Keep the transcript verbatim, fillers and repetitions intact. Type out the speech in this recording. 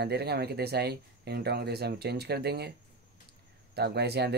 दे रखे हमें कितने सही रिंगटोन को हम चेंज कर देंगे। तो आप गाइस यहाँ।